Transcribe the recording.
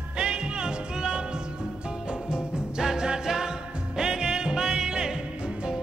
En los clubs, cha cha cha, en el baile.